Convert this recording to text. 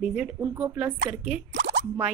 Digit, उनको plus करके।